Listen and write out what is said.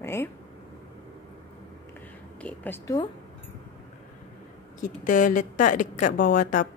Okey, lepas tu kita letak dekat bawah.